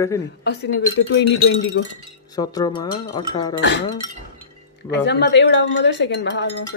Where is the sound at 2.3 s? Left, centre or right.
Centre.